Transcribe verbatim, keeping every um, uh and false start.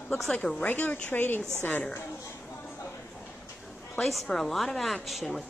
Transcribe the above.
Looks like a regular trading center. Place for a lot of action with